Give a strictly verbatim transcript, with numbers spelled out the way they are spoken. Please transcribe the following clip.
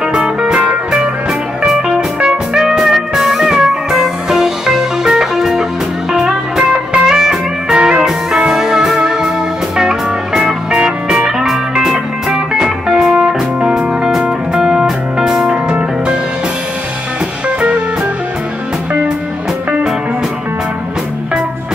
(no speech)